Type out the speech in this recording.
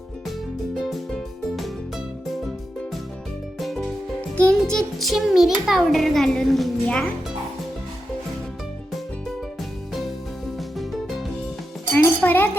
किंचितशी मिरी पावडर घालून घेऊया आणि परत.